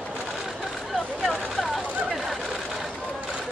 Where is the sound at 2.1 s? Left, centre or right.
Centre.